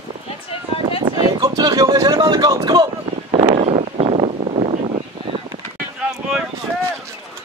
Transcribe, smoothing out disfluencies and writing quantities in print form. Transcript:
Hey, kom terug jongens, helemaal aan de kant, kom op!